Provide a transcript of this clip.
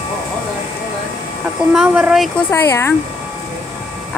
Aku mau weruh iku, sayang.